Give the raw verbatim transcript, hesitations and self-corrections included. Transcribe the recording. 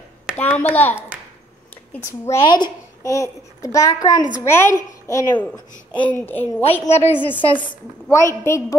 Down below. It's red, and the background is red, and, it, and in white letters it says white big.